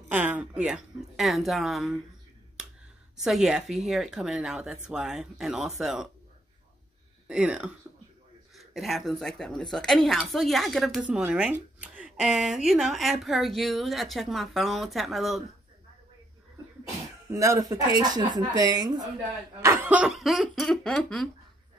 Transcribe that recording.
Yeah. And so yeah, if you hear it coming in and out, that's why. And also, you know, it happens like that when it's like, anyhow. So yeah, I get up this morning, right? And, you know, as per usual, I check my phone, tap my little notifications and things. I'm done. I'm done.